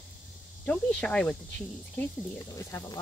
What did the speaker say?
Don't be shy with the cheese. Quesadillas always have a lot.